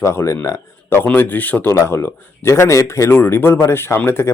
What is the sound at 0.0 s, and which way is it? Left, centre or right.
Speech, left.